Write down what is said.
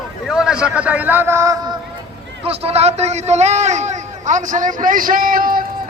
Iyon ay sa kadahilanan gusto nating ituloy ang celebration.